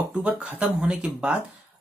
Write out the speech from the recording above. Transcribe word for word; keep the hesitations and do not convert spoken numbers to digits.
अक्टूबर खत्म होने के बाद।